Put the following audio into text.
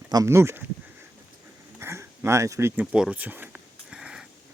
Там нуль. Навіть в літню пору цю.